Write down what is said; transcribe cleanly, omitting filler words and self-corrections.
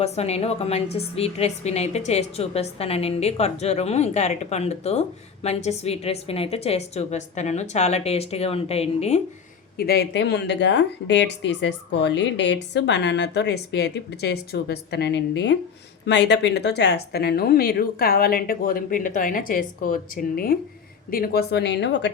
కోసం నేను ఒక మంచి స్వీట్ రెసిపీని అయితే చేసి చూపిస్తానండి. ఖర్జూరము ఇంకా అరటిపండుతో మంచి స్వీట్ రెసిపీని అయితే చేసి చూపిస్తాను. చాలా టేస్టీగా ఉంటాయండి. ఇదైతే ముందుగా డేట్స్ తీసేసుకోవాలి. డేట్స్ బనానాతో రెసిపీ అయితే ఇప్పుడు చేసి చూపిస్తానండి. మైదా పిండితో చేస్తాను. మీరు కావాలంటే గోధుమ పిండితో అయినా చేసుకోవచ్చండి. దీనికోసం నేను ఒక